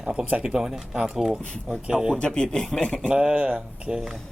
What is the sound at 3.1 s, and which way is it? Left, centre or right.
Speech, centre.